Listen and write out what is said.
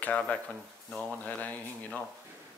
Car back when no one had anything, you know.